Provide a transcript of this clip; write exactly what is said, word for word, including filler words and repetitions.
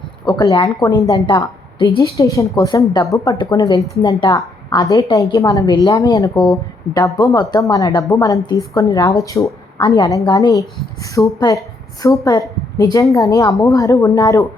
ఒక land కొనిందంట, registration కోసం డబ్బు పట్టుకుని వెళ్తుందంట. అదే టైంకి మనం వెళ్ళామే అనుకో, డబ్బు మొత్తం మన డబ్బు మనం తీసుకొని రావచ్చు అని అనగానే, సూపర్ సూపర్, నిజంగానే అమ్మవారు ఉన్నారు.